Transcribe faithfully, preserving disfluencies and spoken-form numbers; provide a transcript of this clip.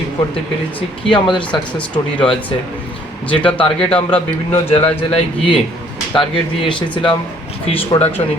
করতে পেরেছি, কি আমাদের সাকসেস স্টোরি রয়েছে, যেটা টার্গেট আমরা বিভিন্ন জেলায় জেলায় গিয়ে টার্গেট দিয়ে এসেছিলাম ফিশ প্রোডাকশন।